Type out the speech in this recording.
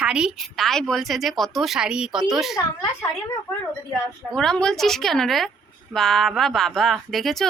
শাড়ি, তাই বলছে যে কত শাড়ি, কত গামলা শাড়ি আমি ওপরে রোদে দিয়ে আসলাম। ওরম বলছিস কেন রে বাবা? বাবা দেখেছো?